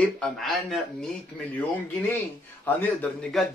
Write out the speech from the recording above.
يبقى معانا 100 مليون جنيه هنقدر نجدد.